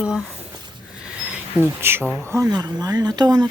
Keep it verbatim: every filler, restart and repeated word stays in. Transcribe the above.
Нічого, нормально. То воно.